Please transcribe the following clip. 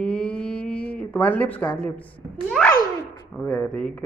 तुम्हारे लिप्स कहाँ है? Lips. Very.